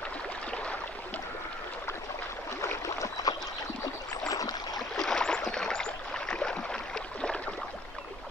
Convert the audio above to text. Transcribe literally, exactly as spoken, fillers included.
(no speech)